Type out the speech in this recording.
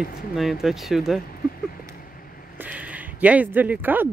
На это чудо. Я издалека.